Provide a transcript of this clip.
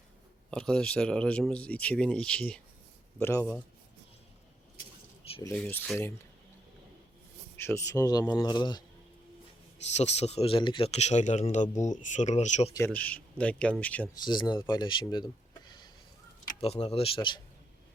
Arkadaşlar, aracımız 2002 Brava. Şöyle göstereyim. Şu son zamanlarda sık sık, özellikle kış aylarında bu sorular çok gelir. Denk gelmişken sizinle de paylaşayım dedim. Bakın arkadaşlar.